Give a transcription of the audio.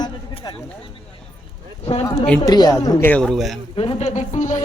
Entry आहे अजून काय करू काय? विरुद्ध.